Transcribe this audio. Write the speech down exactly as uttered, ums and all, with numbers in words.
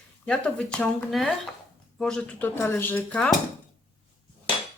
Ja to wyciągnę, włożę tu do talerzyka.